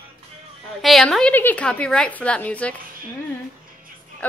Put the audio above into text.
Hey, am I gonna get copyright for that music? Mm.